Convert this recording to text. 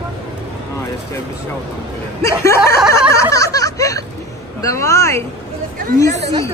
А, я ж тебе обещал там, блин. Давай, неси.